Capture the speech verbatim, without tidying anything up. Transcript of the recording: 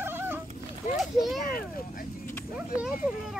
You're here. You're here, little.